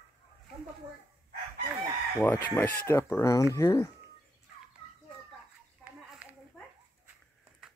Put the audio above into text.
Watch my step around here.